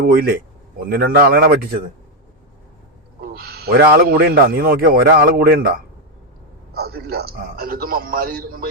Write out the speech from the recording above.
പോയില്ലേ? ഒന്നും രണ്ടാളാണ് പറ്റിച്ചത്. ഒരാൾ കൂടെ ഉണ്ടാ? നീ നോക്കിയ ഒരാൾ കൂടെ ഉണ്ടാ? അതില്ല. അതിന്റെ മമ്മാരി. മുമ്പ്.